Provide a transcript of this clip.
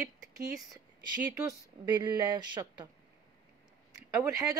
جبت كيس شيتوس بالشطة. أول حاجة.